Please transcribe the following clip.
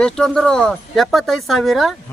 ಎಷ್ಟು ಅಂದ್ರು 75,000.